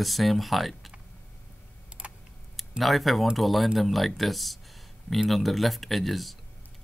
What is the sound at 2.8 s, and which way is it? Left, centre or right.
Speech, centre.